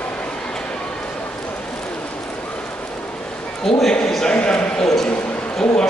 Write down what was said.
公益財団法人東亜。